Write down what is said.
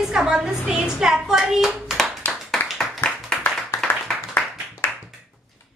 Come on the stage, clap for Reem.